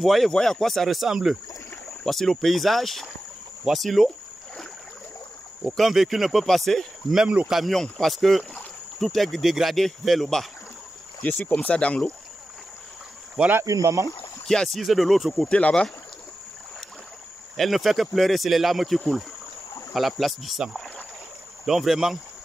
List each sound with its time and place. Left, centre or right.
0.0 s speech: centre
5.7 s speech: centre
7.2 s speech: centre
7.7 s speech: centre
11.2 s speech: left
13.7 s speech: right
14.4 s speech: centre
15.4 s speech: centre
17.6 s speech: centre